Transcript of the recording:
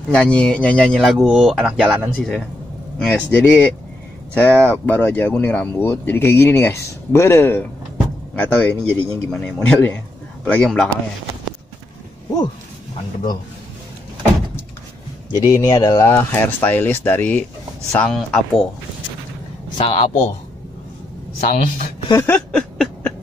Nyanyi lagu anak jalanan sih saya. Guys, jadi saya baru aja gunting rambut. Jadi kayak gini nih guys. Bede. Nggak tahu ya ini jadinya gimana ya modelnya. Apalagi yang belakangnya. Mantep bro. Jadi ini adalah hairstylist dari Sang Apo. Sang Apo. Sang.